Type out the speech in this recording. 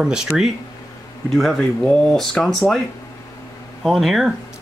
From the street, we do have a wall sconce light on here.